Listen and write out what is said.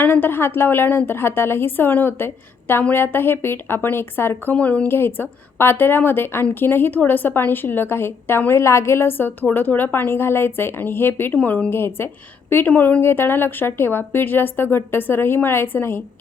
त्यानंतर हात लावल्यानंतर हातालाही सहन होतंय, त्यामुळे आता हे पीठ आपण एकसारखं मळून घ्यायचं. पातेल्यामध्ये आणखीनही थोडंसं पाणी शिल्लक आहे, त्यामुळे लागेल असं थोडं थोडं पाणी घालायचं आहे आणि हे पीठ मळून घ्यायचं आहे. पीठ मळून घेताना लक्षात ठेवा, पीठ जास्त घट्टसरही मळायचं नाही.